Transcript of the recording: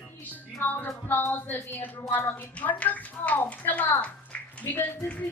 Round of applause again, everyone, on the thunderstorm. Come on, because this is.